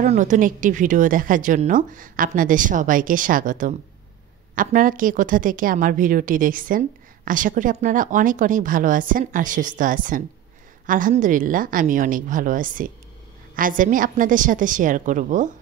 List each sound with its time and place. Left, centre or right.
0.0 s a woman's voice: right